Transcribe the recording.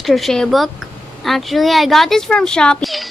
Crochet book. Actually, I got this from Shopee.